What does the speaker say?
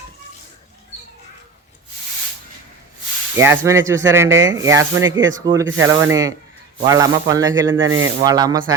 యాస్మిని చూసారండి, యాస్మినికి స్కూల్కి సెలవని, వాళ్ళ అమ్మ పనిలోకి వెళ్ళిందని, వాళ్ళ అమ్మ.